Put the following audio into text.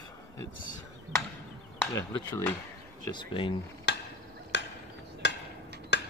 It's, yeah, literally just been.